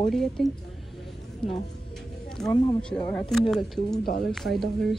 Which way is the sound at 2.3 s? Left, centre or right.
Centre.